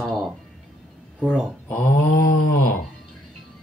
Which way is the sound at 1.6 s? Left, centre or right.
Left.